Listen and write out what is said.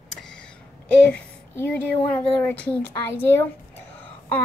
If you do one of the routines I do.